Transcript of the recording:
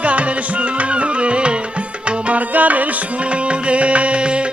গানের সুরে, তোমার গানের সুরে।